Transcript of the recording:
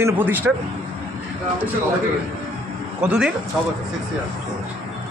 প্রতিষ্ঠান কতদিন? 6 বছর, 6 ইয়ার্স।